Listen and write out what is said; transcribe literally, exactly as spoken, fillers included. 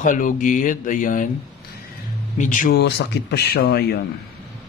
Kalugit, ayan. Medyo sakit pa siya, ayan.